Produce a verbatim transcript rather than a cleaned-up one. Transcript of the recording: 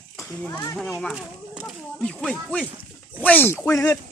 นี่นี่มันให้เอามา อุ้ยคุยคุยคุยคุยเลย